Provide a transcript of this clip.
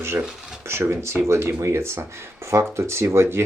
Вже, що він в цій воді миється. По факту цій воді.